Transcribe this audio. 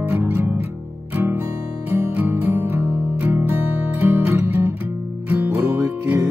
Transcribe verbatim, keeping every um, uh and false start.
What a wicked.